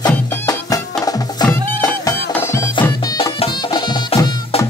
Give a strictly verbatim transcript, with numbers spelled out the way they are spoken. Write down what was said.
(no speech)